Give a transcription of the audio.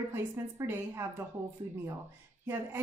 Replacements per day have the whole food meal. If you have